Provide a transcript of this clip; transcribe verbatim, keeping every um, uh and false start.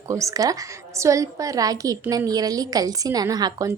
ಗೋಸ್ಕರ ಸ್ವಲ್ಪ ರಾಗಿ ಹಿಟ್ಟನ್ನ ನೀರಲ್ಲಿ ಕಲಸಿ ನಾನು ಹಾಕ್ಕೊತ.